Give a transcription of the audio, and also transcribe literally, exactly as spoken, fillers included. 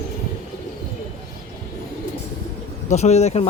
দর্শক, এই দেখেন।